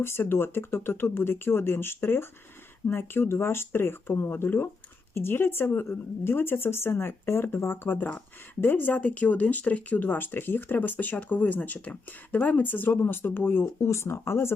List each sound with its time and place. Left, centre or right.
0.0 s speech: left
13.8 s speech: left